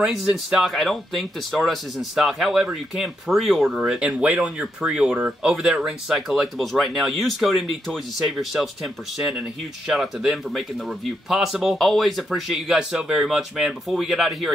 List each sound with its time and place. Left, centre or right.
0.0 s speech: centre
4.0 s speech: centre